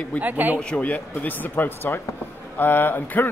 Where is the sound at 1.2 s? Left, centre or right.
Left.